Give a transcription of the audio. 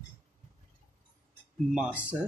masses.